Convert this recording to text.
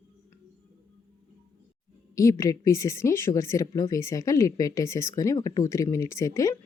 ఈ బ్రెడ్ పీసెస్ని షుగర్ సిరప్లో వేసాక లిడ్ పెట్టేసేసుకొని ఒక 2-3 మినిట్స్ అయితే.